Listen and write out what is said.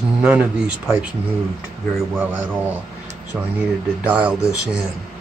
None of these pipes moved very well at all, so I needed to dial this in.